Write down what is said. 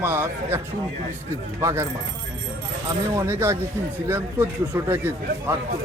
মাছ 129 KG বাঘার মাছ। আমি অনেক আগে কিনছিলাম 1400 টাকা কেজি।